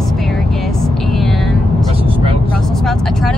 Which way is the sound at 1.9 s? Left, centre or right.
Centre.